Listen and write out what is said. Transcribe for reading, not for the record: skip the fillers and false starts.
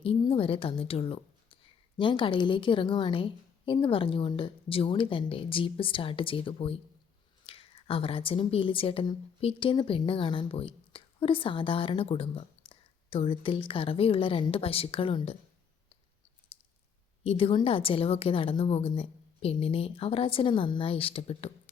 ഇന്ന് വരെ തന്നിട്ടുള്ളൂ. ഞാൻ കടയിലേക്ക് ഇറങ്ങുവാണേ എന്ന് പറഞ്ഞുകൊണ്ട് ജോണി തന്റെ ജീപ്പ് സ്റ്റാർട്ട് ചെയ്തു പോയി. അവറാച്ചനും പീലിച്ചേട്ടനും പിറ്റേന്ന് പെണ്ണ് കാണാൻ പോയി. ഒരു സാധാരണ കുടുംബം. തൊഴുത്തിൽ കറവയുള്ള 2 പശുക്കളുണ്ട്. ഇതുകൊണ്ടാ ചെലവൊക്കെ നടന്നു പോകുന്നേ. പെണ്ണിനെ അവറാച്ചന് നന്നായി ഇഷ്ടപ്പെട്ടു.